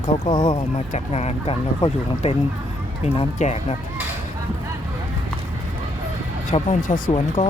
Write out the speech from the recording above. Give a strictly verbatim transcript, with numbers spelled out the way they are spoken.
เขาก็มาจัดงานกันแล้วก็อยู่ของเต็นท์มีน้ำแจกนะ ชาวบ้านชาวสวนก็